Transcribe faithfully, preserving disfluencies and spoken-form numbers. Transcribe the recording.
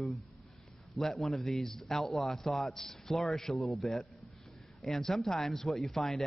Let one of these outlaw thoughts flourish a little bit. And sometimes what you find